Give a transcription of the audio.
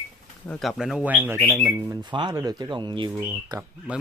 Cái cặp này nó quen rồi cho nên mình phá ra được, chứ còn nhiều cặp mấy.